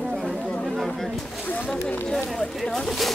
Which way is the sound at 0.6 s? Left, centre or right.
Centre.